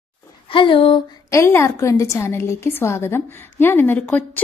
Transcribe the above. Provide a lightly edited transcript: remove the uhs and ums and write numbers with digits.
Hello, എല്ലാവർക്കും എന്റെ ചാനലിലേക്ക് സ്വാഗതം. ഞാൻ ഇന്നൊരു കൊച്ചു